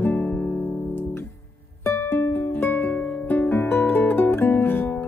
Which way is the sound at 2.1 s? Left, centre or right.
Left.